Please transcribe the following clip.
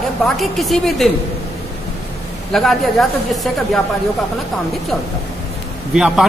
बाकी किसी भी दिन लगा दिया जाए तो जिससे कि व्यापारियों का अपना काम भी चलता है। व्यापार।